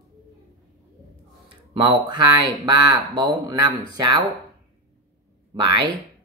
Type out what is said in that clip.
1 2 3 4 5 6 7.